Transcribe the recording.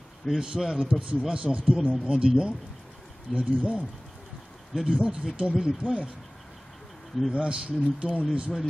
Et le soir, le peuple souverain s'en retourne en brandillant. Il y a du vent. Il y a du vent qui fait tomber les poires. Les vaches, les moutons, les oies, les